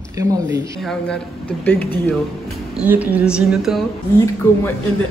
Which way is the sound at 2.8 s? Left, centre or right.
Centre.